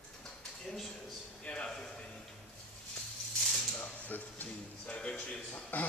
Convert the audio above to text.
Inches? Yeah, about 15. About 15. So which is.